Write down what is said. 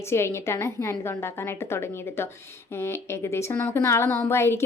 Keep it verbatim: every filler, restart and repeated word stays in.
കഴിഞ്ഞിട്ടാണ് ഞാനിത് ഉണ്ടാക്കാനായിട്ട് തുടങ്ങിയത് കേട്ടോ. ഏകദേശം നമുക്ക് നാളെ നോമ്പായിരിക്കും.